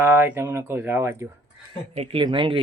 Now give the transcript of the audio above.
તમને કહું જવા દો, એટલી માંડવી.